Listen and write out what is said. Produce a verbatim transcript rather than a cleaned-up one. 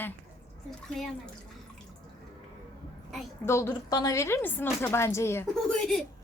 Dur, koyamadım. Ay. Doldurup bana verir misin o tabancayı?